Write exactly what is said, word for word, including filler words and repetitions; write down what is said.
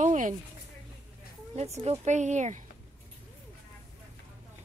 Going. Let's go pay here.